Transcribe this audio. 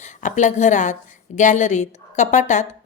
आपल्या घरात, गॅलरीत, कपाटात.